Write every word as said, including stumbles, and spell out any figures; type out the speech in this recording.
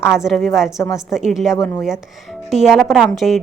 आज रविवारचं मस्त इडल्या बनवूयात. टियाला पण आमच्या.